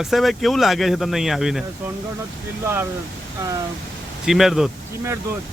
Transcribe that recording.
અક્ષયભાઈ, કેવું લાગે છે તમને અહીંયા આવીને? સોનગઢનો કિલ્લો આવે. ચીમેર ધોધ. ચીમેર ધોધ.